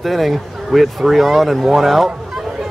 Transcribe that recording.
Inning, we had 3 on and 1 out.